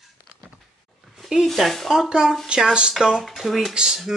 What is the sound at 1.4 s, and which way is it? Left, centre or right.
Speech, centre.